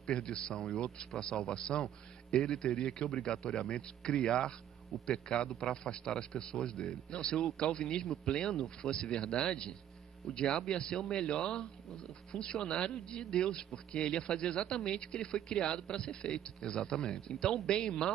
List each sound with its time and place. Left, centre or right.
0.0 s speech: left